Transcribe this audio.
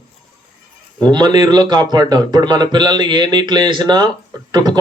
ఉమ్మనీరులో కాపాడ్డాం. ఇప్పుడు మన పిల్లల్ని ఏ నీటిలో వేసినా టుప్పుకు.